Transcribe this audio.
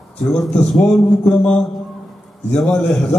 چې ورته سوال وکړم یوه لحظه.